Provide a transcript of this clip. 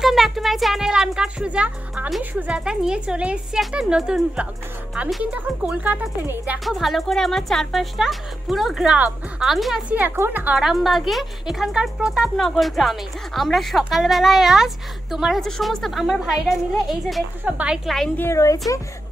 Welcome back to my channel Uncut Suja. আমি সুজাতা নিয়ে চলে এসেছি একটা নতুন ব্লগ। আমি কিন্তু এখন কলকাতাতে নেই, দেখো ভালো করে আমার চারপাশটা পুরো গ্রাম। আমি আছি এখন আরামবাগে, এখানকার প্রতাপনগর গ্রামে। আমরা সকালবেলায় আজ তোমার হচ্ছে সমস্ত আমার ভাইরা মিলে, এই যে দেখছো সব বাইক লাইন দিয়ে রয়েছে।